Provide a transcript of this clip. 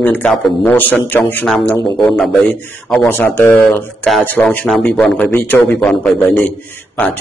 មានការ promotion ចុងឆ្នាំហ្នឹងបងប្អូន ដើម្បីអបអរសាទរការឆ្លងឆ្នាំ2022ចូល2023នេះបាទ។